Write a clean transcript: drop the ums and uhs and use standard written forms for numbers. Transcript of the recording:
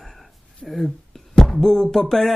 Був попередник.